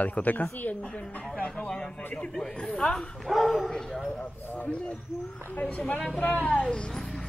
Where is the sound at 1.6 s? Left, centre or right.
Centre.